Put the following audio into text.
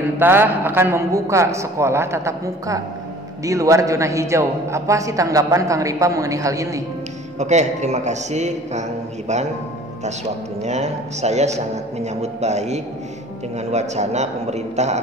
Pemerintah akan membuka sekolah tatap muka di luar zona hijau. Apa sih tanggapan Kang Ripa mengenai hal ini? Oke, terima kasih Kang Hiban atas waktunya. Saya sangat menyambut baik dengan wacana pemerintah.